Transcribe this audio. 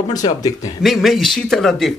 से आप देखते हैं? नहीं, मैं इसी तरह देखता।